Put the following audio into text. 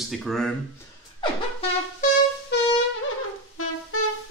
Acoustic room.